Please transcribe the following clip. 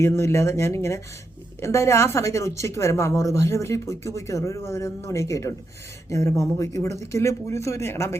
ഒന്നുമില്ലാതെ ഞാനിങ്ങനെ എന്തായാലും ആ സമയത്ത് ഉച്ചയ്ക്ക് വരുമ്പോൾ അമ്മ പറയും, വലിയ വലിയ പൊയ്ക്ക് പൊയ്ക്ക്, ഒരു 11 മണിയൊക്കെ ആയിട്ടുണ്ട്. ഞാൻ വരുമ്പോൾ അമ്മ പൊയ്ക്ക്, ഇവിടെ നിൽക്കല്ലേ പോലീസ് വരും. ഞങ്ങളുടെ അമ്മയ്ക്ക്.